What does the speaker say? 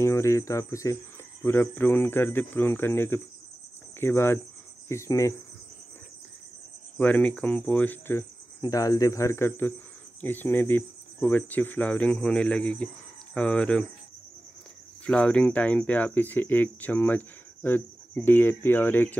हो रही है तो आप उसे पूरा प्रून कर दे। प्रून करने के बाद इसमें वर्मी कंपोस्ट डाल दे भर कर, तो इसमें भी खूब अच्छी फ्लावरिंग होने लगेगी। और फ्लावरिंग टाइम पे आप इसे 1 चम्मच DAP और 1